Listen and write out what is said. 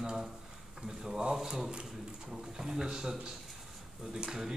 Kmetovalcev, torej okrog 30, deklariranih.